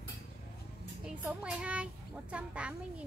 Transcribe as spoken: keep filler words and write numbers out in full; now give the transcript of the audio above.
Hình số mười hai, một trăm tám mươi nghìn.